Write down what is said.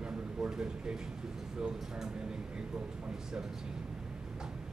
Member of the Board of Education to fulfill the term ending April 2017.